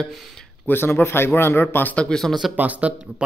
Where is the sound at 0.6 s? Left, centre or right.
Left.